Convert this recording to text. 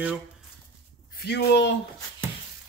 Fuel.